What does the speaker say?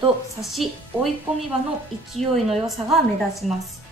と差し追い込み馬の勢いの良さが目立ちます。